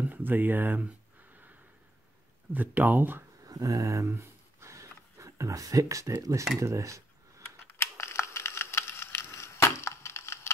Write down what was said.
The doll, and I fixed it. Listen to this.